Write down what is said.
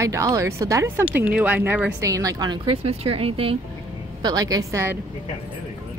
$5. So that is something new I've never seen like on a Christmas tree or anything. But like I said, Kind of heavy,